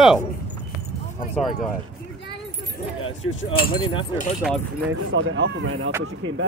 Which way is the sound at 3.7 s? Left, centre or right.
Centre.